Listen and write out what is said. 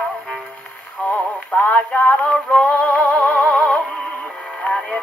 'Cause I gotta roam, and it